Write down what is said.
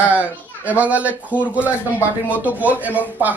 এবং হলে খুরগুলো একদম বাটির মতো গোল এবং পা।